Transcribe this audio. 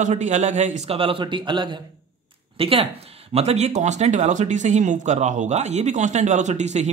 Velocity अलग है, इसका वेलोसिटी अलग है, ठीक है। मतलब ये कांस्टेंट वेलोसिटी से ही मूव कर रहा होगा, ये भी कांस्टेंट वेलोसिटी से ही।